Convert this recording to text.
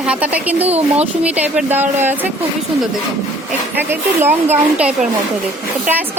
হাতাটা কিন্তু মৌসুমি টাইপের দেওয়া রয়েছে, খুবই সুন্দর দেখুন, একটু লং গাউন টাইপের মধ্যে দেখুন। তো প্রাইস?